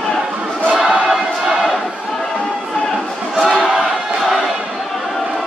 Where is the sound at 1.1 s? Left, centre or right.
Centre.